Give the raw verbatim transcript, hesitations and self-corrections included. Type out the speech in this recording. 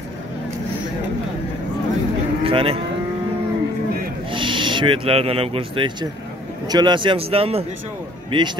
Qani? Shvedlardan ham ko'rsataylikchi. Uchalasi ham sizdanmi? Beshovi. Beshta.